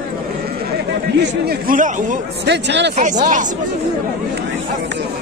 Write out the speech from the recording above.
5000ге. Гуна, Сен чыгарасың да.